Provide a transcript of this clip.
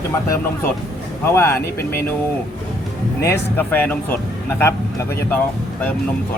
จะมาเติมนมสด เพราะว่านี่เป็นเมนู เนสกาแฟนมสดนะครับ เราก็จะเติมนมสด